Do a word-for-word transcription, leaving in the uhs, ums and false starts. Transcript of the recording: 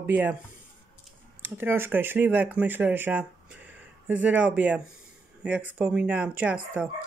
Troszkę śliwek myślę, że zrobię. Jak wspominałam, ciasto.